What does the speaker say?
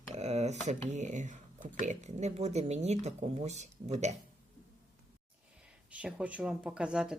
Собі купити. Не буде мені, то комусь буде. Ще хочу вам показати.